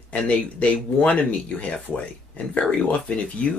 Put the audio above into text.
And they want to meet you halfway. And very often, if you